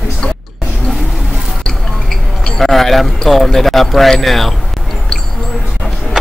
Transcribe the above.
Alright, I'm pulling it up right now.